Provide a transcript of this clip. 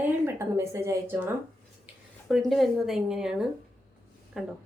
പെട്ടെന്ന് message അയച്ചോണം. Print വരുന്നത് എങ്ങനെയാണ് കണ്ടോ?